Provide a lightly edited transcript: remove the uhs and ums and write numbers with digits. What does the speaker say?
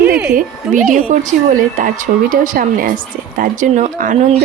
দেখে ভিডিও করছি বলে তার ছবিটাও সামনে আসছে, তার জন্য আনন্দ।